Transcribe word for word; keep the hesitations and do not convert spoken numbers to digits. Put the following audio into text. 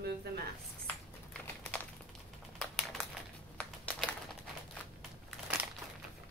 Remove the masks.